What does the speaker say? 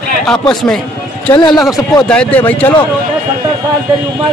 आपस में। चलें, अल्लाह सबको हिदायत दे भाई। चलो। 70 साल तेरी उम्र।